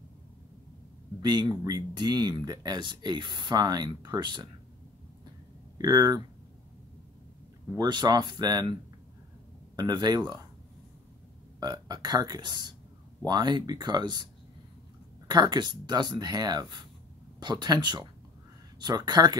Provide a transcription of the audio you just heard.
being redeemed as a fine person. You're worse off than a neveila, a carcass. Why? Because a carcass doesn't have potential. So a carcass